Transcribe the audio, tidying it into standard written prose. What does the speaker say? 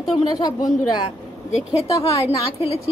তোমরা সব বন্ধুরা যে খেতে হয়, না খেলে।